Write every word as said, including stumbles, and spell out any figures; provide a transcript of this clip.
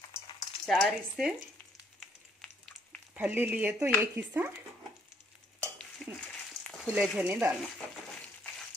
चार हिस्से फली लिए तो एक हिस्सा फुले झलनी डालना।